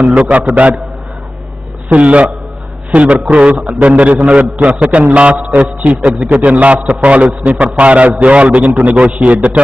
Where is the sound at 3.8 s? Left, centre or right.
Right.